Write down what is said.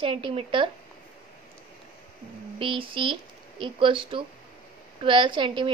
Centimeter, BC equals to 12 centimeter.